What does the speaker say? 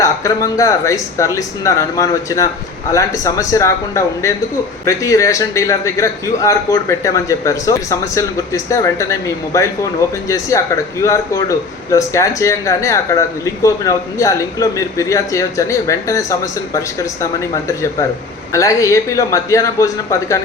అక్రమంగా రైస్ తరలిస్తుందని అనుమానం వచ్చినా అలాంటి సమస్య రాకుండా ఉండేందుకు ప్రతి రేషన్ డీలర్ దగ్గర QR code పెట్టామని చెప్పారు. సో ఈ సమస్యలను గుర్తిస్తే వెంటనే మీ mobile phone open చేసి అక్కడ QR కోడ్లో స్కాన్ చేయంగానే అక్కడ లింక్ ఓపెన్ అవుతుంది. ఆ లింక్లో మీరు ఫిర్యాదు చేయొచ్చని, వెంటనే సమస్యను పరిష్కరిస్తామని మంత్రి చెప్పారు. అలాగే ఏపీలో మధ్యాహ్న భోజనం పథకానికి